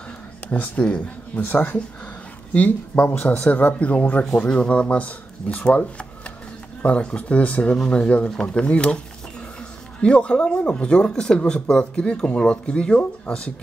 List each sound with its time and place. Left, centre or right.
0.5 s speech: left
10.0 s speech: left